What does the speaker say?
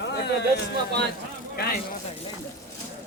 10માં 5. કાંઈ ન થાય, લઈ લે.